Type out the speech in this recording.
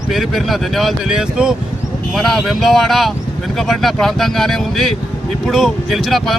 పేరు పేరున ధన్యవాదాలు తెలియజేస్తూ, మన వేములవాడ వెనుకబడిన ప్రాంతంగానే ఉంది. ఇప్పుడు గెలిచిన